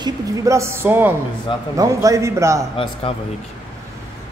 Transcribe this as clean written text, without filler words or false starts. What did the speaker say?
Tipo de vibração. Exatamente. Não vai vibrar. Olha as cavas, Rick.